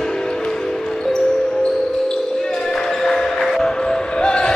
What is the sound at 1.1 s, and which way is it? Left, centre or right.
Music, centre.